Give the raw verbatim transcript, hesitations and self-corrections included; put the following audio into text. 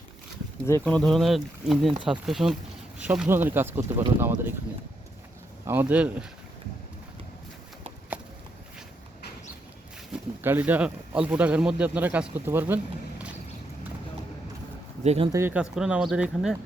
যে কোনো ধরনের ইঞ্জিন সাসপেনশন সব ধরনের কাজ করতে পারবেন আমাদের এখানে। আমাদের গাড়িটা অল্প টাকার মধ্যে আপনারা কাজ করতে পারবেন। যেখান থেকে কাজ করেন আমাদের এখানে।